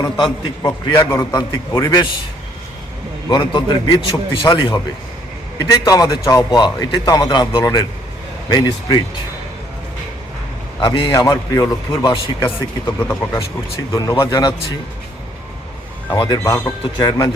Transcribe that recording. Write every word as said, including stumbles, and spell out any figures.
গণতান্ত্রিক প্রক্রিয়া, গণতান্ত্রিক পরিবেশ, গণতন্ত্রের বীজ শক্তিশালী হবে, এটাই তো আমাদের চাওয়া পাওয়া, এটাই তো আমাদের আন্দোলনের মেইন স্পিরিট। আমি আমার প্রিয় লক্ষ্মীপুরবাসীর কাছে কৃতজ্ঞতা প্রকাশ করছি, ধন্যবাদ জানাচ্ছি। আমাদের ভারপ্রাপ্ত চেয়ারম্যান।